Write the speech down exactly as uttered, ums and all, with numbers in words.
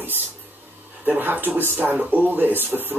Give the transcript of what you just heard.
They will have to withstand all this for three.